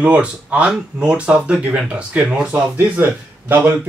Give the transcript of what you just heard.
Loads on nodes of the given truss. Okay, nodes of this double.